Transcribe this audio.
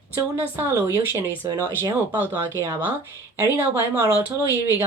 ကျိုးနှစ်ဆလိုရုပ်ရှင်တွေဆိုရင်တော့အရန်ကိုပေါက်သွားခဲ့တာပါ။အဲဒီနောက်ပိုင်းမှာတော့ထုတ်လုပ်ရေးတွေက